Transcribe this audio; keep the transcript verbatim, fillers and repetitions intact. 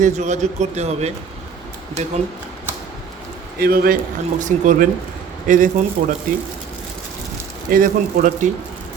যোগাযোগ করতে হবে। দেখুন, এইভাবে আনবক্সিং করবেন। এই দেখুন প্রোডাক্টটি, এই দেখুন প্রোডাক্টটি।